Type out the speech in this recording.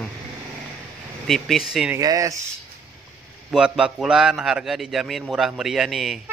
Tipis ini guys. Buat bakulan harga dijamin murah meriah nih.